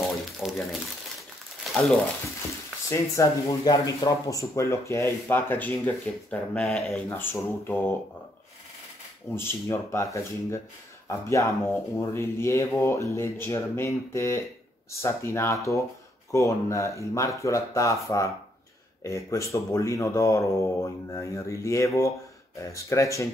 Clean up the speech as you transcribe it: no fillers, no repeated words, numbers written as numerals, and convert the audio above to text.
Noi, ovviamente. Allora, senza divulgarmi troppo su quello che è il packaging, che per me è in assoluto un signor packaging, abbiamo un rilievo leggermente satinato con il marchio Lattafa e questo bollino d'oro in rilievo, scratch and